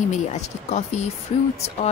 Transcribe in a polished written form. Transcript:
मेरी आज की कॉफ़ी, फ्रूट्स और।